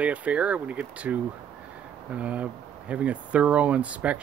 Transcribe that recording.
Affair when you get to having a thorough inspection.